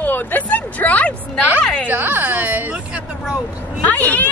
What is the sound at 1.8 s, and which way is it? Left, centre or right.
Speech, right.